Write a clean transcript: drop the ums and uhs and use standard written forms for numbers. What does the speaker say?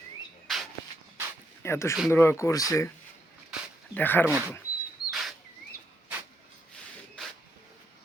এত সুন্দরভাবে করছে, দেখার মতো।